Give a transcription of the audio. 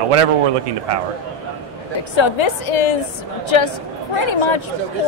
Whatever we're looking to power. So this is just pretty much